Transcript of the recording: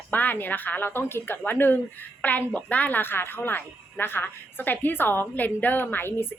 บ้านเนี่ยนะคะ เราต้องคิดก่อนว่า1แปลนบวกด้านราคาเท่าไหร่นะคะ step ที่2 render ไหมมี